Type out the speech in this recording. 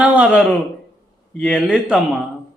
ಮಾನವಾದರೂ ಎಲ್ಲಿ ತಮ್ಮ?